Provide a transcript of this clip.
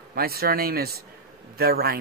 My surname is the